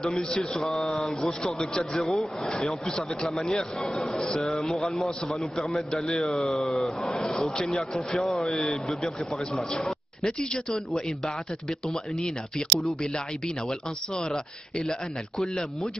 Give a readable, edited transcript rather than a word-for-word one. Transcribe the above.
Domicile sur un gros score de 4-0 et en plus avec la manière, moralement ça va nous permettre d'aller au Kenya confiant et de bien préparer ce match. نتيجة وإن بعثت بالطمأنينة في قلوب اللاعبين والأنصار، إلا أن الكل مجمع.